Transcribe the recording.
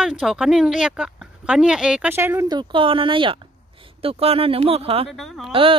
Chỗ có nên nghe có nia ấy có sẽ luôn tụi con nó vậy, tụi con nó nữa mà khó.